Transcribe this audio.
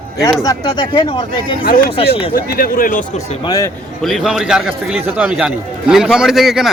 এর জাতটা দেখেন, ওর দেখেন। আর ওই 85,000। তিনটা করে লস করছে, মানে নীলফামারী যার কাছ থেকে লিখছে তো আমি জানি। নীলফামারী থেকে কেনা?